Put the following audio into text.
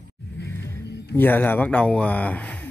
Giờ là bắt đầu.